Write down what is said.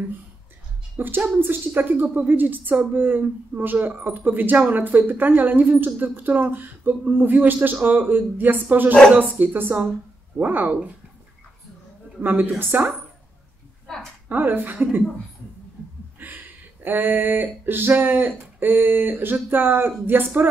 No chciałabym coś ci takiego powiedzieć, co by może odpowiedziało na twoje pytanie, ale nie wiem, czy którą, bo mówiłeś też o diasporze żydowskiej. To są, wow, mamy tu psa? Tak. Ale fajnie. Że ta diaspora